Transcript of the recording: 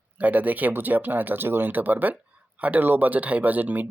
গাড়িটা দেখে বুঝে আপনারা যাচাই করে নিতে পারবেন। হাটে low budget, high budget, mid.